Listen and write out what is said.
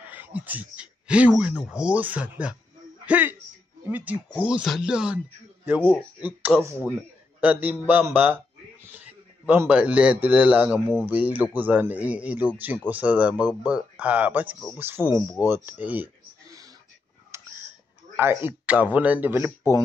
Ithi, "Hey wena, woza la, hey," imithi, "Woza lana," yabo, ixavuna kanti ibamba lento le la ngemuva, ilokhuzane ilokhu kuthiwa inkosazana, bathi isifumbu kodwa eyi. Ayi, ixavuna lento ivele.